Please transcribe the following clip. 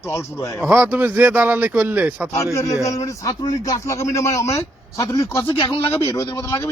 টল শুরু হয়ে গেছে। হ্যাঁ, তুমি যে দালালি করলে ছাত্রলীগ লিয়ে। ছাত্রলীগ গাছ লাগাবি না, মানে ছাত্রলীগ কত কি এখন লাগাবি, রোদের মধ্যে লাগাবি।